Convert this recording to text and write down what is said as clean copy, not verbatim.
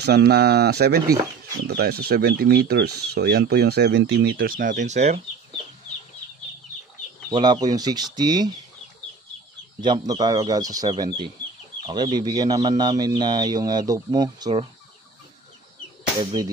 Na 70. Punta tayo sa 70 meters. So yan po yung 70 meters natin, sir. Wala po yung 60. Jump na tayo agad sa 70. Okay, bibigyan naman namin na yung dope mo, sir. Every